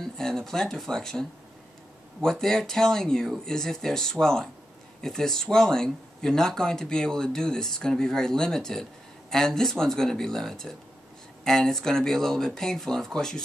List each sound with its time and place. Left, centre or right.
0.0 s speech: centre
2.2 s speech: centre